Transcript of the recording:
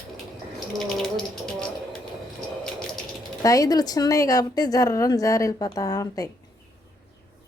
స్లోగా తిప్పుకోవాలి. తైదులు చిన్నవి కాబట్టి జర్రని జారి వెళ్ళిపోతూ ఉంటాయి.